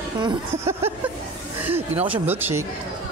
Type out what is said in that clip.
Ginawa ko siya milkshake.